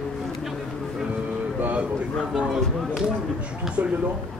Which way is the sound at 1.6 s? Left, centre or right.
Right.